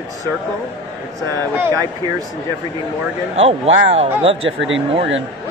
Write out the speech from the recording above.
Circle. It's with Guy Pearce and Jeffrey Dean Morgan. Oh, wow. I love Jeffrey Dean Morgan.